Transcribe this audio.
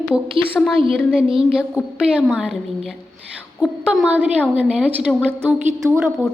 பொக்கிஷமாக இருந்த நீங்கள் குப்பையாக மாறுவீங்க. குப்பை மாதிரி அவங்க நினச்சிட்டு உங்களை தூக்கி தூர போட்டு.